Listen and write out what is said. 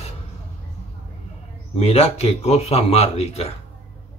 Mirad qué cosa más rica.